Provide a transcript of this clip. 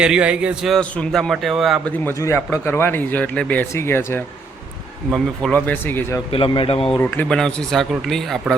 કેરીઓ આવી ગઈ છે સુંદા માટે. હવે આ બધી મજૂરી આપણે કરવાની છે, એટલે બેસી ગયા છે. મમ્મી ફોલવા બેસી ગઈ છે. પેલા મેડમ હવે રોટલી બનાવશે, શાક રોટલી આપણા.